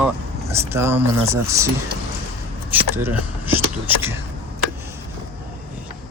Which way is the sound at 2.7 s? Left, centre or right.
Centre.